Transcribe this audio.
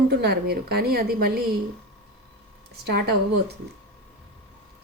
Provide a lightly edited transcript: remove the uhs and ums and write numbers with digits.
మీరు, కానీ అది మళ్ళీ స్టార్ట్ అవ్వబోతుంది.